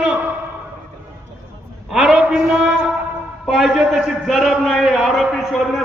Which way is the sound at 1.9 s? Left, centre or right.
Centre.